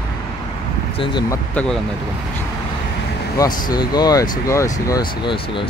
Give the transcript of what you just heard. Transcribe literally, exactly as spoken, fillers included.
全然全くわかんないところに来ました。わ、すごいすごいすごいすごいすごい。